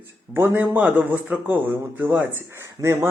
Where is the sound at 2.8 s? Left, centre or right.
Right.